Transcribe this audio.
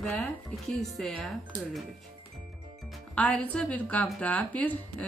Və iki hissəyə bölürük. Ayrıca bir qabda bir